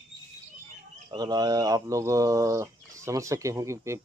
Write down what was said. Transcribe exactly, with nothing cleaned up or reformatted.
अगर आप लोग समझ सके हों कि।